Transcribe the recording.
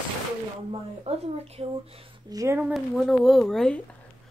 On my other account, Gentleman 100, right?